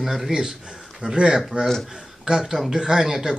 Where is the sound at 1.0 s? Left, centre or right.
Right.